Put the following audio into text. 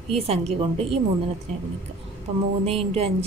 ഈ സംഖ്യ കൊണ്ട് ഈ മൂന്നെണ്ണത്തിനെ ഗുണിക്കുക. അപ്പം 3 × 5.